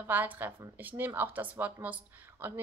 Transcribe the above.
Wahl treffen. Ich nehme auch das Wort musst und